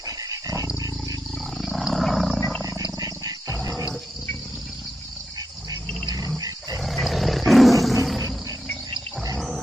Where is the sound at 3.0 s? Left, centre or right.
Right.